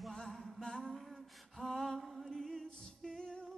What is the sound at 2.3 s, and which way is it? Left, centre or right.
Music, centre.